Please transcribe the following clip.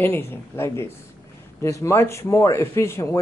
Anything like this. There's much more efficient way.